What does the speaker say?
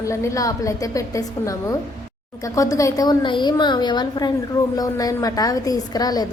అన్నీ లోపలైతే పెట్టేసుకున్నాము. ఇంకా కొద్దిగా అయితే ఉన్నాయి, మామయ్య వాళ్ళ ఫ్రెండ్ రూమ్లో ఉన్నాయన్నమాట, అవి తీసుకురాలేదు.